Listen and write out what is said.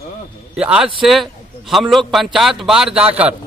आज से हम लोग पंचायत बार जाकर।